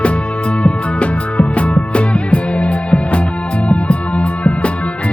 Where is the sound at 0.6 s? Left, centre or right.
Left.